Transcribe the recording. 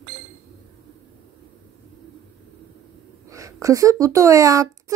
可是不对啊。